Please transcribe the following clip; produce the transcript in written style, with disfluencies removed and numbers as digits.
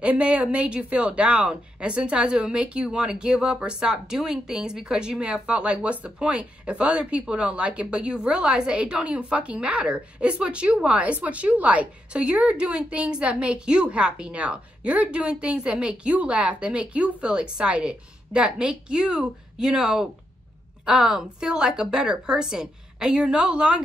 It may have made you feel down, and sometimes it will make you want to give up or stop doing things because you may have felt like, what's the point if other people don't like it? But you realize that it don't even fucking matter. It's what you want. It's what you like. So you're doing things that make you happy now. You're doing things that make you laugh, that make you feel excited, that make you, you know, feel like a better person. And you're no longer